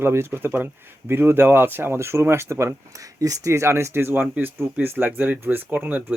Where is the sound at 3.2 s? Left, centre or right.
Right.